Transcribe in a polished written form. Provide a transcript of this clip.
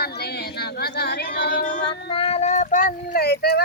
Vannala పనులైతే.